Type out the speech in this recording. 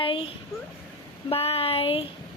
Bye.